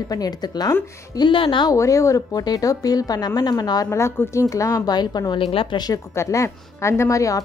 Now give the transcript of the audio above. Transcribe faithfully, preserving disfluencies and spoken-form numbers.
பண்ணி எடுத்துக்கலாம். இல்லைனா ஒரே ஒரு பொட்டேட்டோ பீல் பண்ணாமல் நம்ம நார்மலாக குக்கிங்க்கெலாம் பாயில் பண்ணுவோம் இல்லைங்களா ப்ரெஷர் குக்கரில், அந்த மாதிரி.